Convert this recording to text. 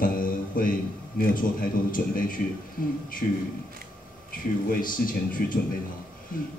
反而会没有做太多的准备去为事前去准备它。